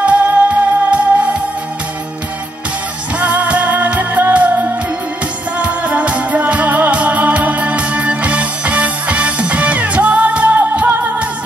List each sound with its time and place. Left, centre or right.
0.0 s music: centre
3.2 s music: centre
5.6 s music: centre